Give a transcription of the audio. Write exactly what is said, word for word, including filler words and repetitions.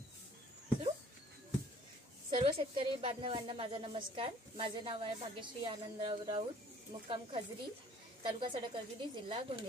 सुरू. सर्व शेतकरी बांधवांना माझा नमस्कार. माझे नाव आहे भाग्यश्री आनंदराव राऊत, मुक्काम खजरी, तालुका सडक अर्जुनी, जिल्हा गोंदिया.